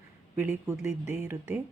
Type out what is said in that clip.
ಬಿಳಿ ಕೂದಲು ಇದ್ದೇ ಇರುತ್ತೆ.